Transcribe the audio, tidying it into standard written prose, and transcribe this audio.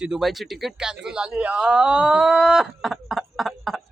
दुबईची ticket cancel झाली यार.